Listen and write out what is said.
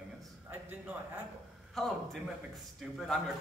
Is. I didn't know I had one. Hello, Dimwit McStupid. I'm your